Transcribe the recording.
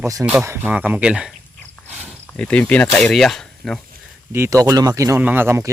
Tapos ito mga kamukil. Ito yung pinaka-area, no. Dito ako lumaki noon mga kamukil.